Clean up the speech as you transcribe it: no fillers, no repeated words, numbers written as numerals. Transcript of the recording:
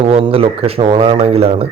പോകുന്നത് ലൊക്കേഷൻ ഓണാണെങ്കിലാണ്.